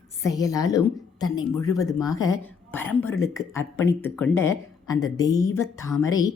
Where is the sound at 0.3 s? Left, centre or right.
Centre.